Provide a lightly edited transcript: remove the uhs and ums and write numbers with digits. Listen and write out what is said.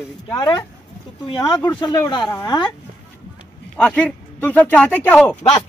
क्या रे, तो तू यहाँ गुड़सल्ले उड़ा रहा है? आखिर तुम सब चाहते क्या हो? बस।